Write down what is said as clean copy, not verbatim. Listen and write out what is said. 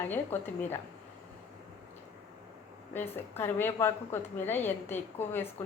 అలాగే కొత్తిమీర వేసి, కరివేపాకు కొత్తిమీర ఎంత ఎక్కువ వేసుకుంటే.